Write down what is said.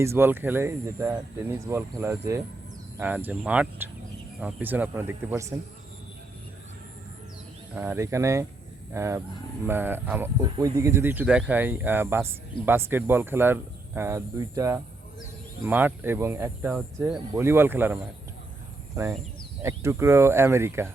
Tennis ball খেলে, যেটা tennis ball খেলার যে মাঠ আমার পিছনে আপনারা দেখতে পাচ্ছেন। আর এখানে ওইদিকে যদি একটু দেখাই, বাস্কেটবল খেলার দুইটা মাঠ এবং একটা হচ্ছে ভলিবল খেলার মাঠ, মানে এক টুকরো আমেরিকা।